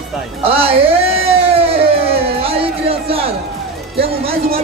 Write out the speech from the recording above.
Aê! Aí, criançada, temos mais uma.